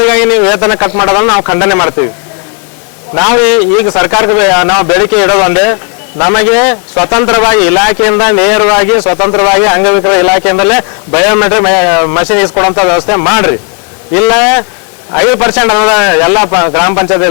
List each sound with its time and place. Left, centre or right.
0.0 s a man's voice: centre
3.2 s a man's voice: centre